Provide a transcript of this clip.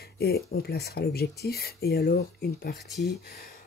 Et on placera l'objectif et alors une partie.